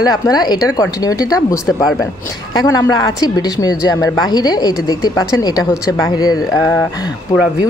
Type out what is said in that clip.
আপনারা এটার কন্টিনিউটিটা বুঝতে পারবেন। এখন আমরা আছি ব্রিটিশ মিউজিয়ামের বাহিরে। এই যে দেখতেই পাচ্ছেন, এটা হচ্ছে বাহিরের পুরো ভিউ।